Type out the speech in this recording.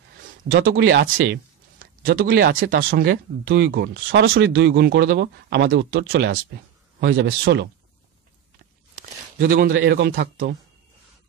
যতগুলি আছে তার সঙ্গে 2 গুণ, সরাসরি 2 গুণ করে দেবো, আমাদের উত্তর চলে আসবে, হয়ে যাবে 16। যদি বন্ধুরা এরকম থাকতো।